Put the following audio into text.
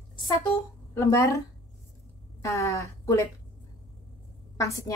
Satu lembar kulit pangsitnya.